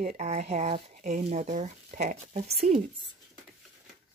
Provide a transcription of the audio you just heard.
I have another pack of seeds.